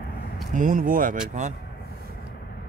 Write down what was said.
Moon वो है भाई इरफान।